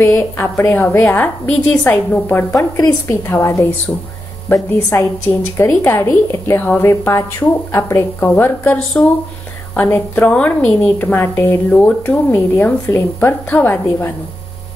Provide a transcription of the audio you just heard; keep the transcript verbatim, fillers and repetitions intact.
આપણે હવે આ બીજી સાઈડનું પડ પણ ક્રિસ્પી થવા દઈશું. બધી સાઈડ ચેન્જ કરી કાઢી, એટલે હવે પાછું આપણે કવર કરશું અને ત્રણ મિનિટ માટે લો two medium flame પર થવા દેવાનું.